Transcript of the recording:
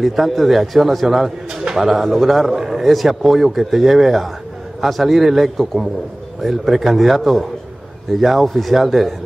Militantes de Acción Nacional para lograr ese apoyo que te lleve a salir electo como el precandidato ya oficial de